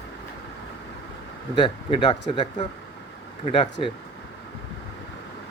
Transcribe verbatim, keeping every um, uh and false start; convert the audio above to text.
দেখ কে ডাকছে, দেখ তো কে ডাকছে।